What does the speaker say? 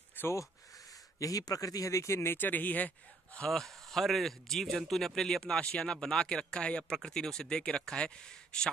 सो यही प्रकृति है, देखिए नेचर यही है। हर जीव जंतु ने अपने लिए अपना आशियाना बना के रखा है या प्रकृति ने उसे दे के रखा है।